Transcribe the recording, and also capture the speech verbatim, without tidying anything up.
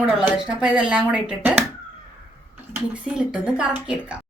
കൂടെ ഉള്ളത് ഇഷ്ടം. അപ്പോൾ ഇതെല്ലാം കൂടെ ഇട്ടിട്ട് മിക്സിയിലിട്ടൊന്ന് കറക്കിയെടുക്കാം.